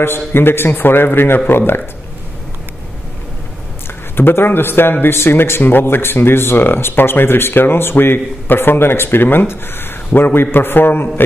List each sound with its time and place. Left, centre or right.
0.0 s speech: left
4.2 s speech: left